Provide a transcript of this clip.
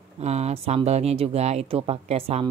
Sambalnya juga itu pakai sambal.